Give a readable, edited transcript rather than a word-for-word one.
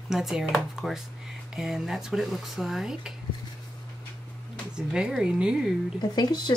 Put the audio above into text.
That's Ariel, of course. And that's what it looks like. It's very nude. I think it's just